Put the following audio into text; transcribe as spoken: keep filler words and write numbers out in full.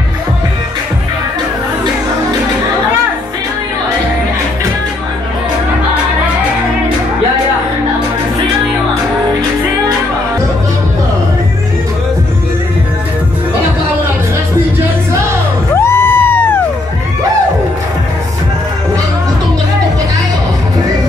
Yeah, yeah. Palakpakan mo natin, S P Jensen! Woo! Mukhang gutom na gutom pa tayo.